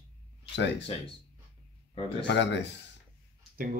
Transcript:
6. 6. Paga 3. Paga 3. Tengo.